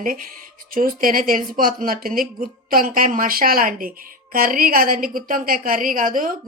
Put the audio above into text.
చూస్తేనే తెలిసిపోతున్నట్టుంది. గుత్తొంకాయ మసాలా అండి, కర్రీ కాదండి, గుత్తొంకాయ కర్రీ కాదు.